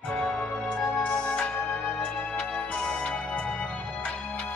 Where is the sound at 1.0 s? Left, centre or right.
Left.